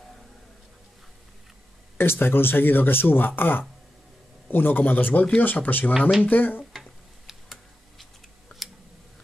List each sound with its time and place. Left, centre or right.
2.0 s speech: left
5.9 s speech: centre
6.2 s speech: left
6.7 s tick-tock: centre